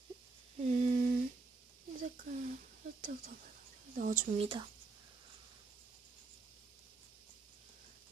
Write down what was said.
이 색깔 살짝 더 밝은 색을 넣어줍니다.